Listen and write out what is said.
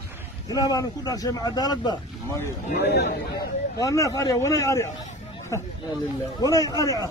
Ilaah baanu ku dhaarshay, ma cadaalad baa? Waa neef ari ah, wanay ari ah, wanay ari ah.